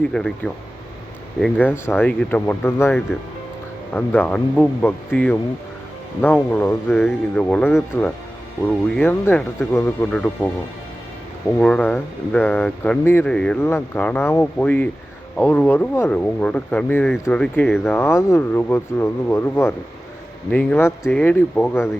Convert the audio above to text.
கிடைக்கும். எங்கள் சாய்கிட்ட மட்டும்தான் இது. அந்த அன்பும் பக்தியும் தான் உங்களை வந்து இந்த உலகத்தில் ஒரு உயர்ந்த இடத்துக்கு வந்து கொண்டுட்டு போகும். உங்களோட இந்த கண்ணீரை எல்லாம் காணாமல் போய் அவர் வருவார். உங்களோட கண்ணீரை துடைக்க ஏதாவது ஒரு ரூபத்தில் வந்து வருவார். நீங்களாக தேடி போகாதீங்க.